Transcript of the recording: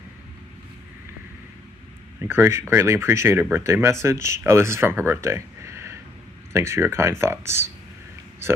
I greatly appreciate her birthday message. Oh, this is from her birthday. Thanks for your kind thoughts. So.